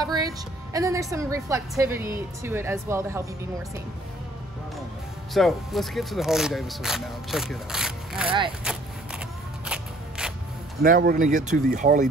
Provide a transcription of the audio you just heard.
Coverage, and then there's some reflectivity to it as well to help you be more seen. So let's get to the Harley Davidson one now. Check it out. All right. Now we're going to get to the Harley